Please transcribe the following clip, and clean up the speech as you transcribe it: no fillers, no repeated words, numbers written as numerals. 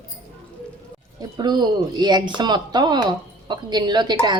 ఇప్పుడు ఈ ఎగ్స్ మొత్తం ఒక గిన్నెలోకి.